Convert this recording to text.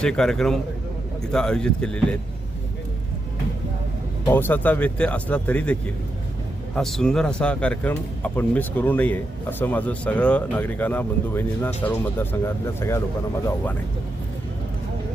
चे कार्यक्रम इथं आयोजित केलेले आहेत. पावसाचा व्यत्यय असला तरी देखील हा सुंदर असा कार्यक्रम आपण मिस करू नये, असं माझं सगळं नागरिकांना, बंधू बहिणींना, सर्व मतदारसंघातल्या सगळ्या लोकांना माझं आव्हान आहे.